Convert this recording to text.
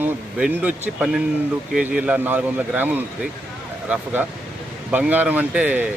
వెండి వచ్చి 12 కేజీల 400 గ్రాములు ఉంటుంది రఫ్గా. బంగారం అంటే